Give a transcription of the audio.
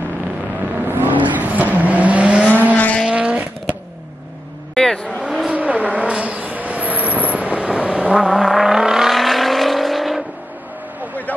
He is.